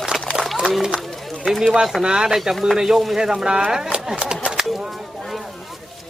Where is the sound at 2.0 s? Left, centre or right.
Centre.